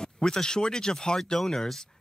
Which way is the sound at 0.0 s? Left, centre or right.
Centre.